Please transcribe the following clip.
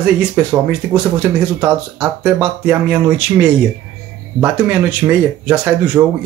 Fazer isso, pessoal, à medida que você for tendo resultados até bater a meia-noite e meia. Bateu meia-noite e meia, já sai do jogo.